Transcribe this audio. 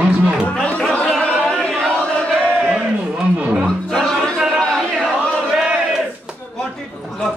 Once more. One more, one more.